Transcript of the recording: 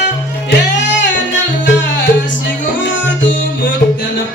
ಏನೆಲ್ಲ ಸಿಗುವುದು ಮುತ್ತನ.